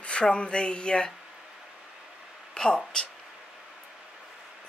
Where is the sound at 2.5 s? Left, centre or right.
Centre.